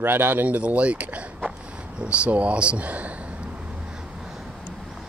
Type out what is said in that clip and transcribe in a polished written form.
Right out into the lake. It was so awesome.